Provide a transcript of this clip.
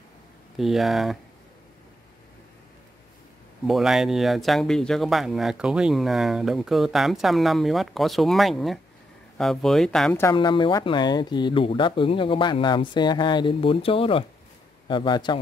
Thì bộ này thì trang bị cho các bạn cấu hình là động cơ 850W có số mạnh nhé. Với 850W này thì đủ đáp ứng cho các bạn làm xe 2 đến 4 chỗ rồi. Và trọng.